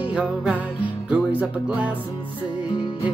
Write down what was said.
Alright. Go raise up a glass and say,